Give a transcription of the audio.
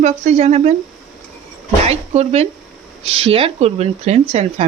বক্সে জানাবেন, লাইক করবেন, শেয়ার করবেন ফ্রেন্ডস অ্যান্ড।